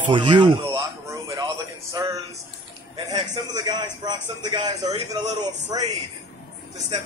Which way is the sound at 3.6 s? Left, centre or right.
Centre.